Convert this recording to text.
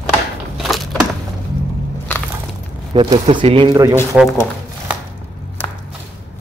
Fíjate, este cilindro y un foco.